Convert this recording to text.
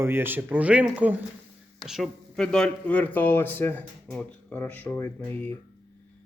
Я ще пружинку, щоб педаль верталася. От, хорошо видно її.